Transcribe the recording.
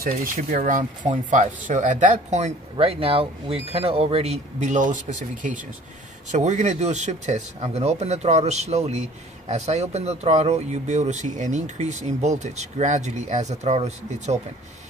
So it should be around 0.5. So at that point, right now, we're kind of already below specifications. So we're gonna do a sweep test. I'm gonna open the throttle slowly. As I open the throttle, you'll be able to see an increase in voltage gradually as the throttle is open.